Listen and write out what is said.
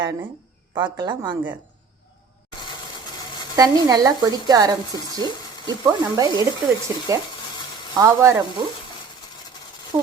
பார்க்கலாம் வாங்க. தண்ணி நல்லா கொதிக்க ஆரம்பிச்சிருச்சு. இப்போது நம்ம எடுத்து வச்சிருக்க ஆவாரம்பூ.